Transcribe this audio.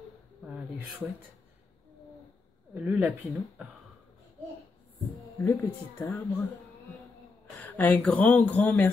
Voilà, les chouettes. Le lapinou. Le petit arbre. Un grand, grand merci.